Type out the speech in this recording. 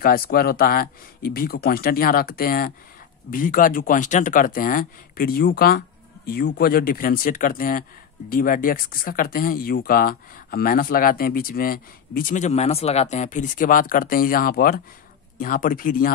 का स्क्वायर होता है। ये v को कांस्टेंट यहाँ रखते हैं, v का जो कांस्टेंट करते हैं, फिर u को जो डिफ्रेंशिएट करते हैं d by D x किसका करते हैं, u का। अब माइनस लगाते हैं बीच में जब माइनस लगाते हैं, फिर इसके बाद करते हैं यहाँ पर फिर यहाँ।